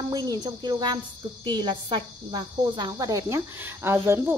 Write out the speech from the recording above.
50.000 trong kg, cực kỳ là sạch và khô ráo và đẹp nhé. Dớn vụn.